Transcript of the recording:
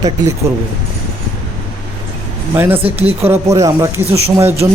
Click করব। মাইনাসে click করার পরে আমরা কিছু সময়ের জন্য।